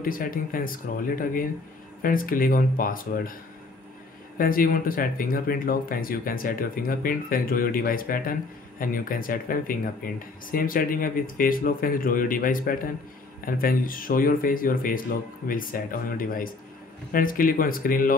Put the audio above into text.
Setting, friends, scroll it again. Friends, click on password. Friends, you want to set fingerprint lock, friends, you can set your fingerprint. Friends, draw your device pattern and you can set friend fingerprint. Same setting up with face lock, friends, draw your device pattern and friends, show your face, your face lock will set on your device. Friends, click on screen lock.